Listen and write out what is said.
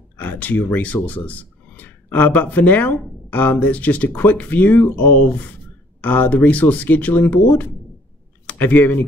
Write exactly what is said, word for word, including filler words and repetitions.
uh, to your resources. Uh, but for now, um, that's just a quick view of uh, the resource scheduling board. If you have any